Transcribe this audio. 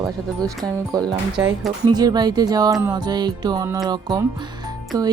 সবার সাথে দুষ্টামি করলাম। যাই হোক, নিজের বাড়িতে যাওয়ার মজাই একটু অন্যরকম। তো।